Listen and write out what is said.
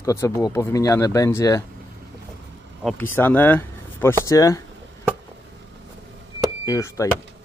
Wszystko, co było powymieniane, będzie opisane w poście. I już tutaj.